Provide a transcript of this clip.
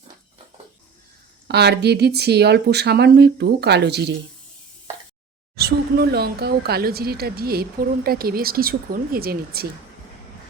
আর দিয়ে দিচ্ছি অল্প সামান্য একটু কালো জিরে। শুকনো লঙ্কা ও কালো জিরেটা দিয়ে ফোড়নটাকে বেশ কিছুক্ষণ ভেজে নিচ্ছি।